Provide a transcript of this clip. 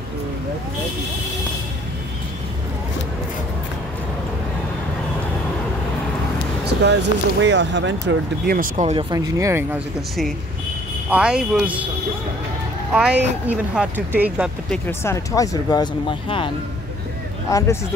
So guys, this is the way I have entered the BMS College of Engineering. As you can see, I even had to take that particular sanitizer, guys, on my hand, and this is the